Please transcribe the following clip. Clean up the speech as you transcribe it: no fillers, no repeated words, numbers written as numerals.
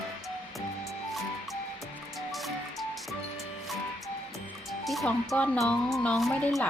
พี่ทองก้อนน้องน้องไม่ได้หลับ